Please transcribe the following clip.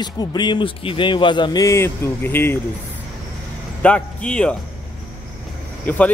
Descobrimos que vem o vazamento, guerreiros. Daqui, ó. Eu falei.